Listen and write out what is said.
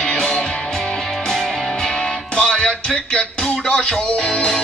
Buy a ticket to the show.